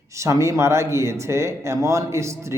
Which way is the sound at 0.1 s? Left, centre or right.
Right.